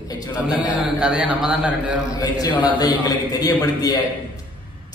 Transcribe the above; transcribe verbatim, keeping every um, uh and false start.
H Vinod தான். கதையை நம்ம தான் ரெண்டு பேரும். ஹெச் வினோத்தை எங்களுக்கு தெரியப்படுத்திய.